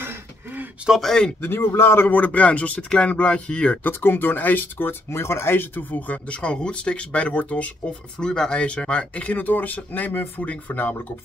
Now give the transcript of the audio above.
Stap 1. De nieuwe bladeren worden bruin, zoals dit kleine blaadje hier. Dat komt door een ijzertekort. Moet je gewoon ijzer toevoegen. Dus gewoon rootsticks bij de wortels of vloeibaar ijzer. Maar Echinodorussen nemen hun voeding voornamelijk op.